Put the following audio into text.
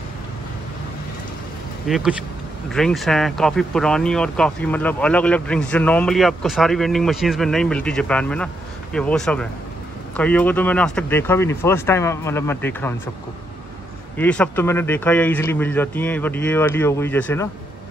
ये कुछ ड्रिंक्स हैं काफ़ी पुरानी और काफ़ी मतलब अलग अलग ड्रिंक्स जो नॉर्मली आपको सारी वेंडिंग मशीन्स में नहीं मिलती जापान में ना, ये वो सब है। कईयों को तो मैंने आज तक देखा भी नहीं, फर्स्ट टाइम मतलब मैं देख रहा हूँ इन सबको। ये सब तो मैंने देखा या इजीली मिल जाती हैं, बट ये वाली हो गई जैसे ना।